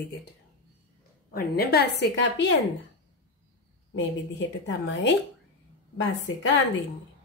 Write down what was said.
දිගට. ඔන්න බස් එක අපි ඇඳා. මේ විදිහට තමයි බස් එක අඳින්නේ.